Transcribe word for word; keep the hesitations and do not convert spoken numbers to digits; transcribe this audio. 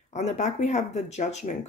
On the back, we have the Judgment.